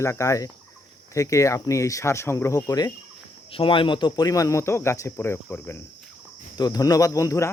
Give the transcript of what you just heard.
এলাকায় থেকে আপনি এই সার সংগ্রহ করে সময় মতো পরিমাণ মতো গাছে প্রয়োগ করবেন। তো ধন্যবাদ বন্ধুরা।